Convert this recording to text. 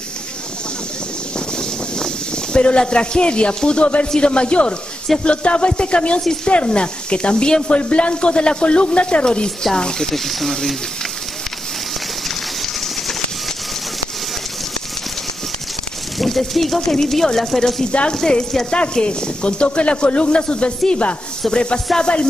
Pero la tragedia pudo haber sido mayor si explotaba este camión cisterna, que también fue el blanco de la columna terrorista. Un testigo que vivió la ferocidad de este ataque contó que la columna subversiva sobrepasaba el